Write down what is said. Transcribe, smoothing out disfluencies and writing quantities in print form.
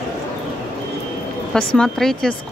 Посмотрите,